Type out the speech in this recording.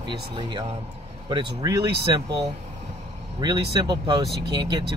Obviously, but it's really simple, really simple post. You can't get too